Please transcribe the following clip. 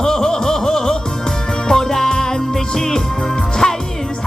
보란 듯이 잘.